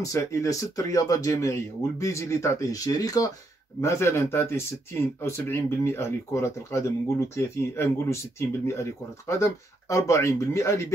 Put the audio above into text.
5 إلى 6 رياضات جماعية، وال budget اللي تعطيه الشركة مثلا تعطي 60 أو 70% لكرة القدم، نقولوا 30، نقولوا 60% لكرة القدم، 40%.